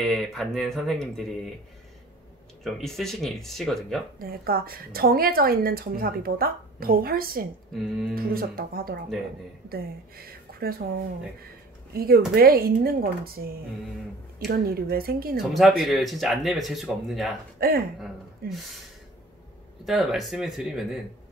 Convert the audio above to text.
받는 선생님들이 좀 있으시긴 있으시거든요. 네, 그러니까 정해져 있는 점사비보다 더 훨씬 부르셨다고 하더라고요. 네. 그래서 이게 왜 있는 건지, 이런 일이 왜 생기는 건지. 점사비를 진짜 안 내면 재수가 없느냐. 네. 일단은 말씀을 드리면은.